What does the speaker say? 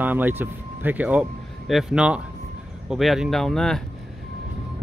Timely to pick it up. If not, we'll be heading down there.